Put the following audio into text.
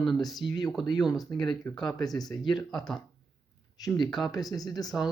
CV o kadar iyi olmasına gerek yok. KPSS gir, atan. Şimdi KPSS'de sağlık.